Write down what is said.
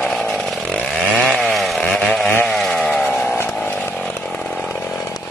(no speech)